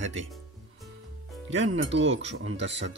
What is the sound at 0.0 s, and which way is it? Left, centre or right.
Speech, right.